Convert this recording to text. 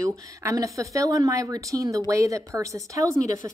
I'm going to fulfill on my routine the way that Persis tells me to fulfill.